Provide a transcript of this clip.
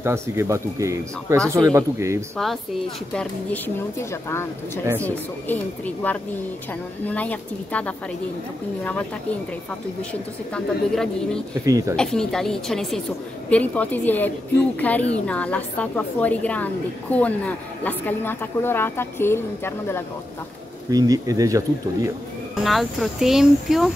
Classiche Batu Caves. No, queste sono le Batu Caves. Qua se ci perdi 10 minuti è già tanto, cioè nel senso entri, guardi, cioè non hai attività da fare dentro, quindi una volta che entri hai fatto i 272 gradini, è finita lì. È finita lì, cioè nel senso, per ipotesi è più carina la statua fuori grande con la scalinata colorata che l'interno della grotta. Quindi, ed è già tutto lì. Un altro tempio.